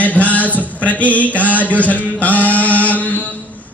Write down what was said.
सुप्रतीकाजुषन्ताम्।